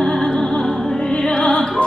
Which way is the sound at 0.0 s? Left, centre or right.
Centre.